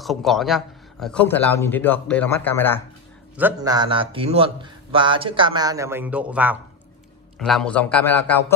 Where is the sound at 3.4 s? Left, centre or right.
Centre.